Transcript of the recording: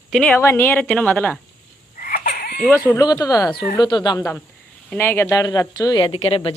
ತಿನ್ನಿ ಅವ್ವ, ನೀರ ತಿನ್ನು ಮೊದಲ. ಇವ ಸುಡ್ಲುಗತ್ತದ, ಸುಡ್ಲುತ್ತದ ದಮ್ ದಮ್. ಇನ್ನ ಈಗ ಎದ್ದಾಡ್ರಿ ರಚ್ಚು ಎದಕ್ಕೆರೆ ಬಜ್ಜಿ.